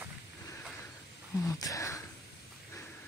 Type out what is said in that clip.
Вот.